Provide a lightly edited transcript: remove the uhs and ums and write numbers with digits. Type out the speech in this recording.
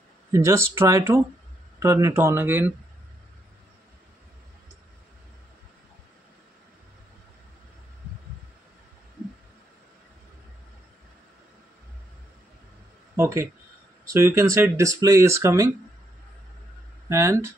And just try to turn it on again. Okay, so you can say display is coming and